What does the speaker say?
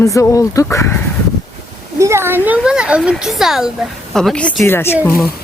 Olduk. Bir de annem bana abaküs aldı. Abaküs değil aşkım bu.